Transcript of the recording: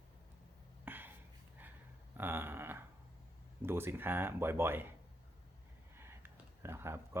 ดูสินค้าบ่อยๆ นะครับ